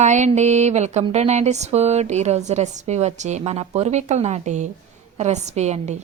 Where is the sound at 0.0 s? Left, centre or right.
Right.